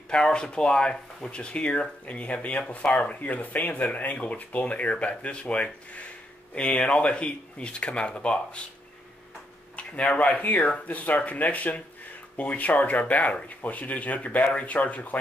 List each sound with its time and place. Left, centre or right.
0.1 s speech: centre
9.8 s speech: left